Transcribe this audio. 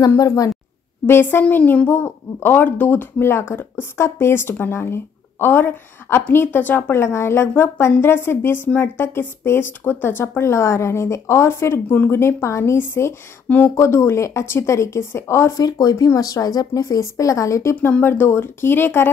Number 1, बेसन में नींबू और दूध मिलाकर उसका पेस्ट बना लें और अपनी त्वचा पर लगाएं। लगभग 15 से 20 मिनट तक इस पेस्ट को त्वचा पर लगा रहने दें और फिर गुनगुने पानी से मुंह को धो लें अच्छी तरीके से और फिर कोई भी मॉइस्चराइजर अपने फेस पे लगा लें। टिप नंबर 2, खीरे का।